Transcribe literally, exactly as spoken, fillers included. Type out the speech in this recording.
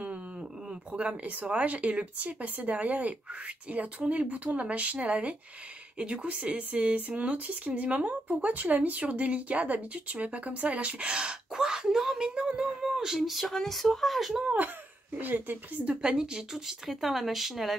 Mon programme essorage et le petit est passé derrière et il a tourné le bouton de la machine à laver. Et du coup, c'est mon autre fils qui me dit: maman, pourquoi tu l'as mis sur délicat? D'habitude, tu mets pas comme ça. Et là, je fais: quoi? Non, mais non, non, non, j'ai mis sur un essorage, non. J'ai été prise de panique, j'ai tout de suite éteint la machine à laver.